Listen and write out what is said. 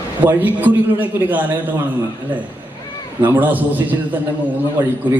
വഴിക്കുറികളുടെയൊക്കെ ഒരു കാലഘട്ടമാണെന്ന് അല്ലേ? നമ്മുടെ അസോസിയേഷനിൽ തന്നെ 3 വഴിക്കുറി.